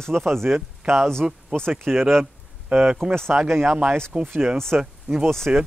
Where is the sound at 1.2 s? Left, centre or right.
Centre.